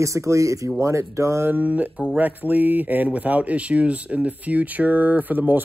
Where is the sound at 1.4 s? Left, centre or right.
Right.